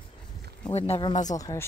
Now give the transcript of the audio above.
I would never muzzle her.